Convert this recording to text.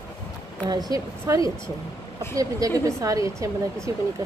हाँ, ये सारी अच्छे हैं, अपनी अपनी जगह पे सारे अच्छे हैं, बंदा किसी को नहीं।